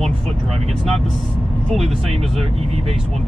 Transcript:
1 foot driving. It's not fully the same as the EVBase